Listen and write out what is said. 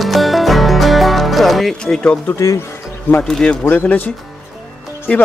তো আমি এই টব দুটি মাটি দিয়ে ভরে ফেলেছি। এবার